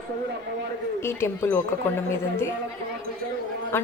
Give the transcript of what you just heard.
ఈ టెంపుల్ ఒక కొండ మీద ఉంది.